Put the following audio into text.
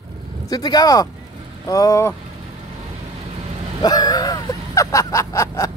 City ka mo? Oh.